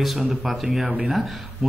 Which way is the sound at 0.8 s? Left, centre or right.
Right.